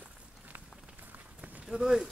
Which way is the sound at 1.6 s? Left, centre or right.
Centre.